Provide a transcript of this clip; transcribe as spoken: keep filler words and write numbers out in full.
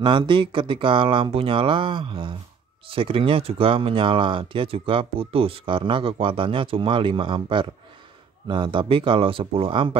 Nanti ketika lampu nyala, nah, sekringnya juga menyala, dia juga putus karena kekuatannya cuma lima ampere. Nah, tapi kalau sepuluh ampere.